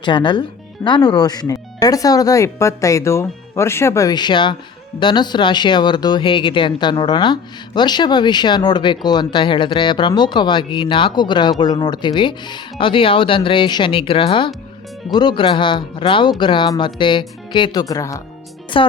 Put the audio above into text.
Channel. ನಾನು ರೋಶ್ನಿ. 2025 ವರ್ಷ ಭವಿಷ್ಯ ಧನುಸ್ ರಾಶಿಯವರದು ಹೇಗಿದೆ ಅಂತ ನೋಡೋಣ. ವರ್ಷ ಭವಿಷ್ಯ ನೋಡಬೇಕು ಅಂತ ಹೇಳಿದ್ರೆ ಪ್ರಮುಖವಾಗಿ ನಾಲ್ಕು ಗ್ರಹಗಳು ನೋಡ್ತೀವಿ. ಅದು ಯಾವುದಂದರೆ ಶನಿ ಗ್ರಹ, ಗುರುಗ್ರಹ, ರಾಹುಗ್ರಹ ಮತ್ತು ಕೇತು ಗ್ರಹ.